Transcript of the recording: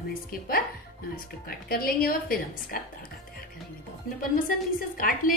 हम इसके ऊपर इसको कट कर लेंगे और फिर हम इसका तड़का तैयार करेंगे। तो अपने मनपसंद पीसेस काट लें।